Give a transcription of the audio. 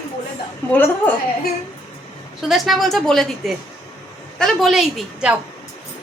বলে দেবো? সুদেষ্ণা বলছে বলে দিতে, তাহলে বলেই দিই, যাও।